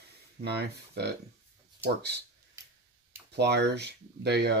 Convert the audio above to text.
Knife that works pliers. They